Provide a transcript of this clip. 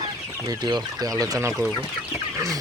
ভিডিওতে আলোচনা করব।